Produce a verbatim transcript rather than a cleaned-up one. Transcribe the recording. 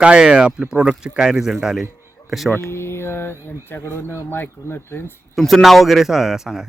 काय आपले प्रोडक्टचे काय रिझल्ट आले, कसे वाटले? मी अ, यांच्याकडून मायक्रोन्युट्रियन्स. तुमचं नाव वगैरे सा- सांगा.